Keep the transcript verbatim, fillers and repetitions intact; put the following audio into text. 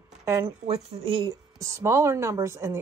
And with the smaller numbers in the